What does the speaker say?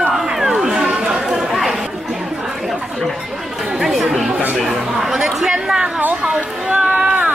我的天哪，好好喝啊！